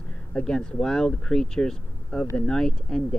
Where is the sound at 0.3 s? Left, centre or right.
Centre.